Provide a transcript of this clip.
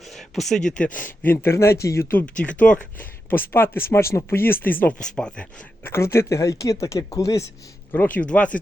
Посидіти в інтернеті, Ютуб, Тікток, поспати, смачно поїсти і знов поспати. Крутити гайки, так як колись років 20.